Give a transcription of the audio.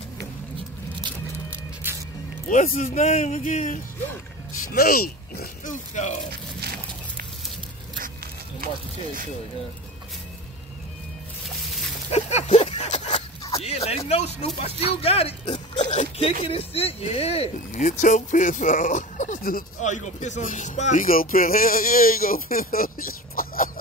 What's his name again? Snoop. Snoop. Snoop Dogg. And mark your territory, huh? Yeah, let him know, Snoop. I still got it. He kicking and shit, yeah. Get your piss on. Oh, you gonna piss on his spot? He gonna piss. Hell yeah, he gonna piss on his spot.